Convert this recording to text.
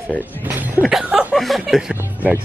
Next.